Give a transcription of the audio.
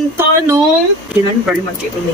Ito nung January, February, March, April, May.